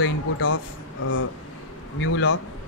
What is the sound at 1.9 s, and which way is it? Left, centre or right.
Speech, left.